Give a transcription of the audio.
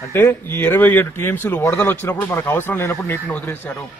అంటే ఈ 27 టీఎంసీలు వరదలు వచ్చినప్పుడు మనకు అవసరం లేనప్పుడు నీటిని వదిలేశారు.